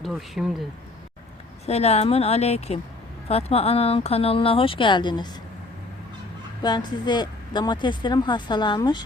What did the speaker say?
Dur şimdi. Selamun aleyküm. Fatma Ana'nın kanalına hoş geldiniz. Ben size domateslerim hastalanmış.